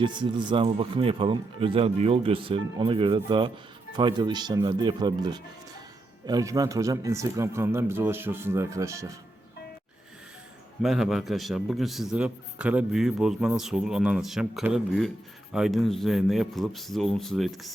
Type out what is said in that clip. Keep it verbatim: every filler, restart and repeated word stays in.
Ücretsiz yıldızname bakımı yapalım. Özel bir yol gösterelim. Ona göre daha faydalı işlemler de yapılabilir. Ercüment Hocam Instagram kanalından bize ulaşıyorsunuz arkadaşlar. Merhaba arkadaşlar. Bugün sizlere kara büyüyü bozma nasıl olur onu anlatacağım. Kara büyü ailenin üzerine yapılıp size olumsuz etkisi.